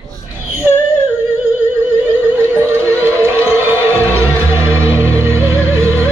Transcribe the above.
You.